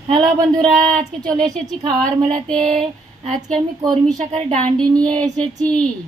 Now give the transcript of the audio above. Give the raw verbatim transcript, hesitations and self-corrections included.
Hello বন্ধুরা, আজকে চলে এসেছি খাওয়ার মেলাতে। আজকে আমি কলমি শাকের ডান্ডি নিয়ে এসেছি।